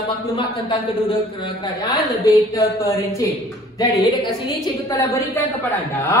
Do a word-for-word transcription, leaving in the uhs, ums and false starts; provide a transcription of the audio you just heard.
Maklumat tentang kedua-dua kerajaan lebih terperinci. Jadi dekat sini cikgu telah berikan kepada anda.